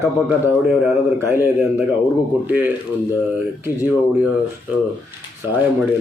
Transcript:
ಅಕ್ಕಪಕ್ಕ ದವಡಿಯವ್ರು ಯಾರಾದರೂ ಕಾಯಿಲೆ ಇದೆ ಅಂದಾಗ ಅವ್ರಿಗೂ ಕೊಟ್ಟು ಒಂದು ಹಕ್ಕಿ ಜೀವ ಉಳಿಯೋಷ್ಟು ಸಹಾಯ ಮಾಡಿ.